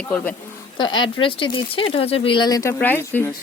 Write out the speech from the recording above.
করবেন। তো অ্যাড্রেসটি দিচ্ছি, এটা হচ্ছে বিলাল এন্টারপ্রাইজ।